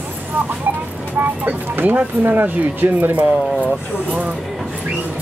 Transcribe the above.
はい、271円になります。